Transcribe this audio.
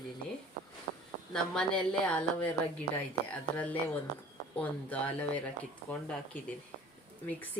ನಮ್ಮ ಮನೆಯಲ್ಲೇ ಅಲೋವೆರಾ ಗಿಡ ಇದೆ, ಅದರಲ್ಲೇ ಒಂದು ಅಲೋವೆರಾ ಕಿತ್ಕೊಂಡು ಹಾಕಿದ್ದೀನಿ. ಮಿಕ್ಸಿ.